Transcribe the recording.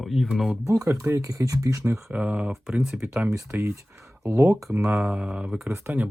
І в ноутбуках деяких HP-шних, в принципі, там і стоїть lock на використання.